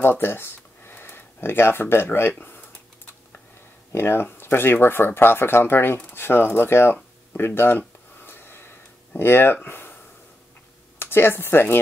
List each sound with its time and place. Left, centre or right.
0.0 s speech: left
2.3 s a sound: left
3.9 s speech: left
6.0 s a sound: left
9.1 s speech: left
11.0 s speech: left